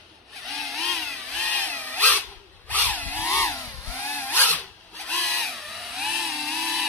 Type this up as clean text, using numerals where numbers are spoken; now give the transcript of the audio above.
(no speech)